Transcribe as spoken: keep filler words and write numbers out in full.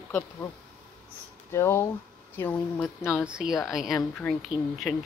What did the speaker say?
Up still dealing with nausea. I am drinking ginger.